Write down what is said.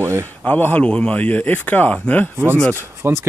Ey. Aber hallo, hör mal hier, FK, ne? Wo ist denn das? Franz.